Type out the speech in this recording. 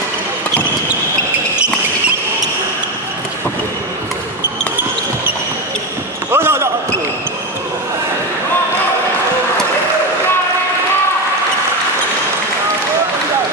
Oh, no, no.